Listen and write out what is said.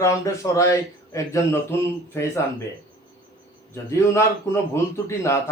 রাউন্ডে সরাই একজন নতুন ফেস আনবে। যদি ওনার কোনো ভুল ত্রুটি না।